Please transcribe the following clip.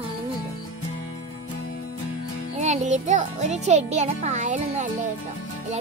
കാണുന്നത്. ഇത് കണ്ടില്ലേ, ഇത് ഒരു ചെടിയാണ്, പായലൊന്നും അല്ല കേട്ടോ.